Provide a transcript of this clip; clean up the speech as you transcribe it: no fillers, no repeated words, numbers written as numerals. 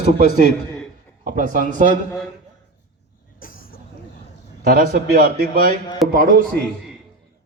ઉપસ્થિત આપણા સાંસદ, ધારાસભ્ય હાર્દિકભાઈ, પાડોશી.